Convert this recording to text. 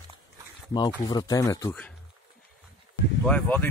Малко вратеме тук. Това е воден.